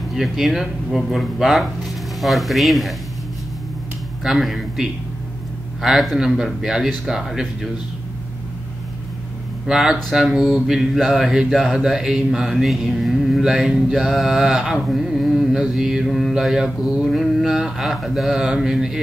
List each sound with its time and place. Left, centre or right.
0.1 s mantra: centre
4.2 s mantra: centre
7.1 s speech: centre
9.7 s mantra: centre
10.1 s speech: centre
14.8 s mantra: centre